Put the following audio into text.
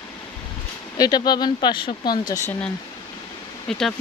এটা পাবেন 550-এ নেন। এটা।